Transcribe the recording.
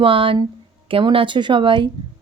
One, কেমন আছো সবাই?